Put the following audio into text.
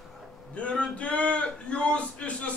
Girdi jūs.